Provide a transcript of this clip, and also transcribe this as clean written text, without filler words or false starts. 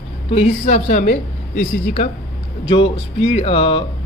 तो इस हिसाब से हमें ECG का जो स्पीड।